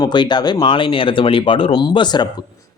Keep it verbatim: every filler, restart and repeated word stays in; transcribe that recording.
போயிட்டாவே மாலை நேரத்து வழிபாடு ரொம்ப சிறப்பு.